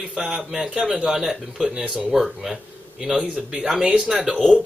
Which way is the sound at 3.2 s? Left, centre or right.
Right.